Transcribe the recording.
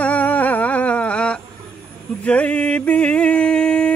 जैबी।